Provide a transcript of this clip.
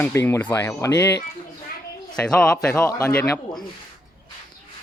างปิงโมดิฟายครับ วันนี้ ใส่ท่อครับใส่ท่อตอนเย็นครับ